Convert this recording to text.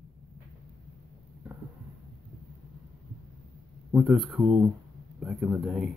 Weren't those cool back in the day?